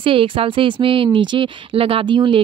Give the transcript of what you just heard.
से 1 साल से इसमें नीचे लगा दी हूँ।